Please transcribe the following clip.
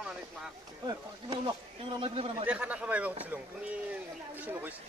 এতিয়া খানা খাব আহিব খুজিছিলোঁ, তুমি কিছু নকৈছা।